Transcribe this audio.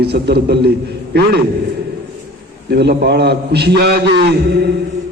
ಈ ಸಂದರ್ಭದಲ್ಲಿ ಹೇಳಿ, ನೀವೆಲ್ಲ ಬಹಳ ಖುಷಿಯಾಗಿ.